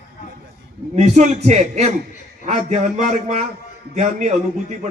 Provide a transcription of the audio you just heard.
નિઃશુલ્ક છે. એમ આ ધ્યાન માર્ગમાં ધ્યાનની અનુભૂતિ પણ.